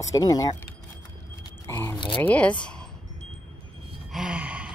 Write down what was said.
Let's get him in there. And there he is.